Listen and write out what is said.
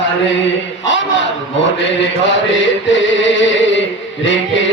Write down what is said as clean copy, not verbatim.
রে। আমার মনের ঘরেতে রেখে।